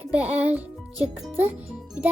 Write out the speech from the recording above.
Bir el çıktı. Bir de